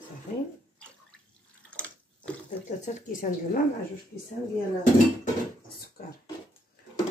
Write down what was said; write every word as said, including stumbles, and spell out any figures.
صافي، ثلاثة كيسان د الماء مع جوج كيسان ديال السكر.